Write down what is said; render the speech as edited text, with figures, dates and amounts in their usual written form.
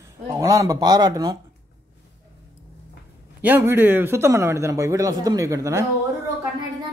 அவங்களாம் நம்ம பாராட்டணும். ஏன் வீடு சுத்தம் பண்ண வேண்டியதானே? போய் வீடெல்லாம் சுத்தம் பண்ணி வைக்க வேண்டியதானே? ஒரு ரோ கண்ணாடி தான்.